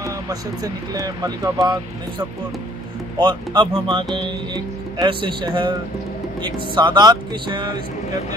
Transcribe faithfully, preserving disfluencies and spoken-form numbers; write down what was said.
Mashhad से निकले हैं मलिकाबाद, नईसापुर, और अब हम आ गए हैं एक ऐसे शहर, एक सादात के शहर इसको कहते हैं।